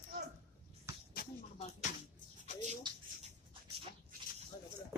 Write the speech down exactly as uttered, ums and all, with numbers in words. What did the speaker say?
Ayun, oh.